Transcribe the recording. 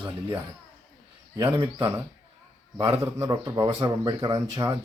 झालेली आहे. या निमित्तानं भारतरत्न डॉक्टर बाबासाहेब आंबेडकरांच्या.